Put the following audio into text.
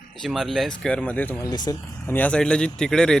अशी मारली आहे स्क्वेअरमध्ये, तुम्हाला दिसेल. आणि या साईडला जी तिकडे.